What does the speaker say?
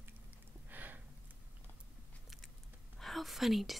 How funny to